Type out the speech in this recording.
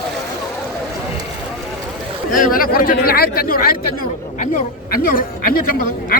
വില കുറച്ചിട്ടില്ല. 1500, 1500, 500, 500, 550.